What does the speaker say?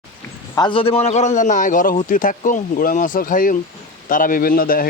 আর যদি মনে করেন যে না, ঘরে হুতি থাকুম, গুড়া মাছও খাইম, তারা বিভিন্ন।